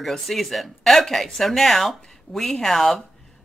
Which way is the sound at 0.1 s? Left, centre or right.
Centre.